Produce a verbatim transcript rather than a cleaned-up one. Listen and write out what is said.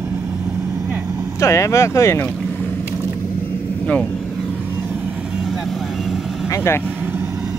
ចុយមើលឃើញនោះនោះអញដែរ។